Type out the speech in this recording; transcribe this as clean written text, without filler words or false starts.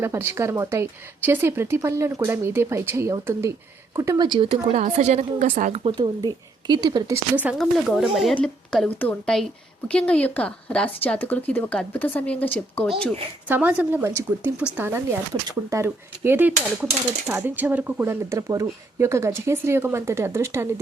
పరిష్కారం అవుతాయి. చేసే ప్రతి పనిలోనూ కూడా మీదే పైచేయి అవుతుంది. కుటుంబ జీవితం కూడా ఆశాజనకంగా సాగిపోతూ ఉంది. కీర్తి ప్రతిష్టలు, సంఘంలో గౌరవ మర్యాదలు కలుగుతూ ఉంటాయి. ముఖ్యంగా ఈ యొక్క రాశి జాతకులకు ఇది ఒక అద్భుత సమయంగా చెప్పుకోవచ్చు. సమాజంలో మంచి గుర్తింపు స్థానాన్ని ఏర్పరచుకుంటారు. ఏదైతే అనుకున్నారో అది సాధించే వరకు కూడా నిద్రపోరు. ఈ యొక్క గజకేసరి యోగం అంతటి అదృష్టాన్ని.